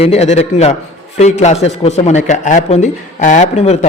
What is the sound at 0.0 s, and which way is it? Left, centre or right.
A man's voice, left.